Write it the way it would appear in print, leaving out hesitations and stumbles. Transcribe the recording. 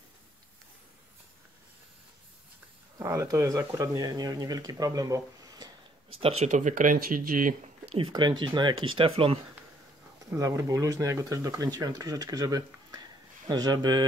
Ale to jest akurat niewielki problem, bo wystarczy to wykręcić i wkręcić na jakiś teflon. Ten zawór był luźny, ja go też dokręciłem troszeczkę, żeby